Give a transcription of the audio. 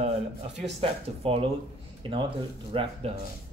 A few steps to follow in order to wrap the